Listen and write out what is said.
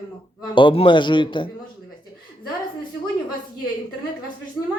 Вам Обмежуєте. Можливості. Зараз на сьогодні у вас є інтернет, вас ви ж знімаєте.